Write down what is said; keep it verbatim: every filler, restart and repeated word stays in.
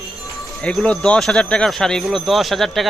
এগুলো দশ হাজার টাকার শাড়ি, এগুলো দশ হাজার টাকা।